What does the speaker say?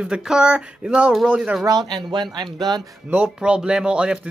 The car, you know, roll it around, and when I'm done, no problemo. All you have to